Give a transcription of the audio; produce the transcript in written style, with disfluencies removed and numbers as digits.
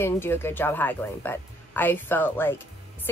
Didn't do a good job haggling, but I felt like